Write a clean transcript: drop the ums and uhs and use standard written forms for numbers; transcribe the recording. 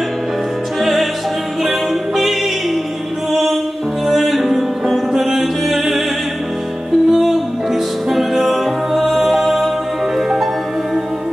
C'è sempre un nido nel mio cuore per te, non ti scordare.